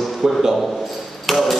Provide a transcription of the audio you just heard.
Quick double. Double.